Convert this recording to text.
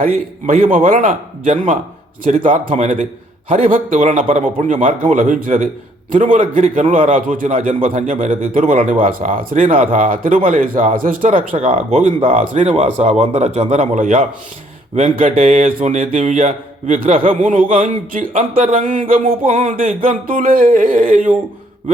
హరి మహిమ వలన జన్మ చరితార్థమైనది. హరిభక్తి వలన పరమ పుణ్య మార్గము లభించినది. తిరుమలగిరి కనులారా చూచిన జన్మధన్యమైనది. తిరుమల నివాస శ్రీనాథ తిరుమలేశ శిష్టరక్షక గోవింద శ్రీనివాస వందన చందనములయ్య. వెంకటేశుని దివ్య విగ్రహమును గంచి అంతరంగము పొంది గంతులేయు.